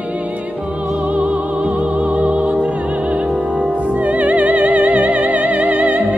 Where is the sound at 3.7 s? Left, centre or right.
Right.